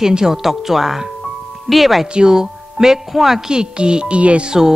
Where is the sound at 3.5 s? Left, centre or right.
Right.